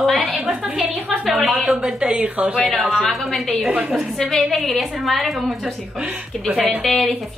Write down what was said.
Madre, he puesto 100 hijos, pero porque Mamá con 20 hijos. Bueno, mamá con 20 hijos. Pues que siempre dice que quería ser madre con muchos hijos. Quien dice 20 dice